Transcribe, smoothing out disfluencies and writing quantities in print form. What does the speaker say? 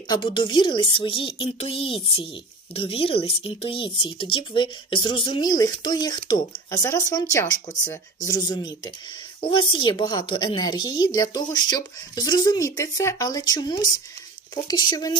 Або довірились своїй інтуїції. Довірились інтуїції, тоді б ви зрозуміли, хто є хто. А зараз вам тяжко це зрозуміти. У вас є багато енергії для того, щоб зрозуміти це, але чомусь поки що ви не